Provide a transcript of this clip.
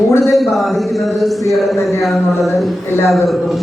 കൂടുതൽ ബാധിക്കുന്നത് സ്ത്രീകളെ തന്നെയാണെന്നുള്ളത് എല്ലാവർക്കും.